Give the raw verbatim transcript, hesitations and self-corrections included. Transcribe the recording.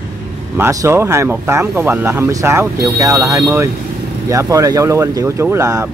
Mã số hai một tám có hoành là hai mươi sáu, chiều cao là hai mươi. Dạ phôi là giao lưu anh chị cô chú là.